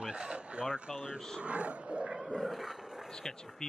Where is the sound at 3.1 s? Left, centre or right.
Left.